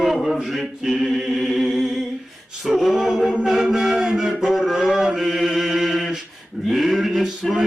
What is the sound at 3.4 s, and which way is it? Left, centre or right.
Music, centre.